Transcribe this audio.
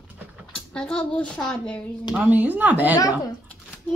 A couple of strawberries. I mean, it's not bad though.